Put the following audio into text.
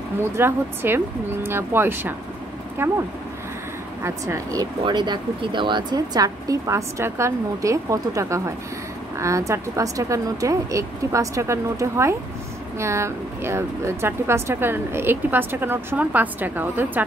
মুদ্রা হচ্ছে পয়সা, কেমন? আচ্ছা, এরপরে দেখো কি দেওয়া আছে, চারটি 5 টাকার নোটে কত টাকা হয়? চারটি 5 টাকার নোটে, একটি 5 টাকার নোটে হয়, চারটি 5 টাকার, একটি 5 টাকার নোট সমান 5 টাকা, অতএব।